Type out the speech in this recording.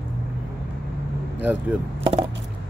That's good.